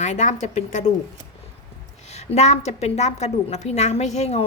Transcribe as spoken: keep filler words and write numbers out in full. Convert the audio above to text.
ด้ามจะเป็นกระดูก ด้ามจะเป็นด้ามกระดูกนะพี่นะไม่ใช่งอ